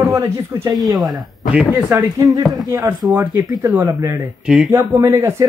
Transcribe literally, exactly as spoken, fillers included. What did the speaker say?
वाला जिसको चाहिए ये वाला, जी। ये साढ़े तीन लीटर की आठ सौ वाट के पीतल वाला ब्लेड है। ठीक। ये आपको मिलेगा सिर्फ।